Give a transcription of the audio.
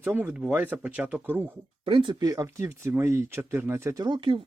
Цьому відбувається початок руху. В принципі, автівці моїй 14 років.